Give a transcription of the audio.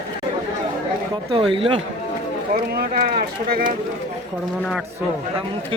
কত এগুলো? কর্মনাটা 800 টাকা। কর্মনা 800। মুখী।